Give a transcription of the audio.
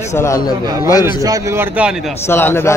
الصلاة على النبي، الله يرزقك. شاهد الورداني ده. الصلاة على النبي.